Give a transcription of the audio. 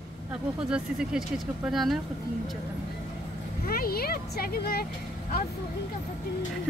आपको खुद रस्सी से खींच खींच के ऊपर जाना है, खुद नीचे उतरना है। हाँ ये अच्छा कि मैं आप कर सकती हूँ।